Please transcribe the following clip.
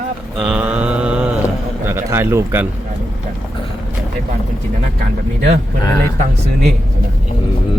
แล้วก็ถ่ายรูปกัน ถ่ายรูปกัน ไทบ้านเพิ่นจินตนาการแบบนี้เด้อ เพิ่นก็เลยตั้งชื่อนี้นะ